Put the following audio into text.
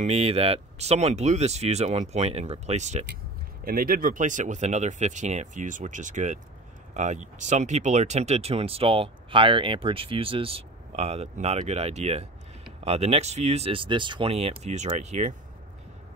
Me that someone blew this fuse at one point and replaced it. And they did replace it with another 15 amp fuse, which is good. Some people are tempted to install higher amperage fuses. Not a good idea. The next fuse is this 20 amp fuse right here.